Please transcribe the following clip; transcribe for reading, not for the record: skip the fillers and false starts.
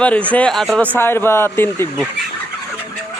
এবার হইছে 18 4 বা 3 তিব্বু।